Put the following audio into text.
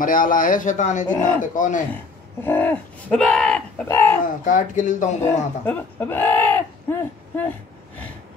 मरे आला है शैतान है जिन्नात है, कौन है? हाँ, काट के लेता हूँ दोनों हाथ।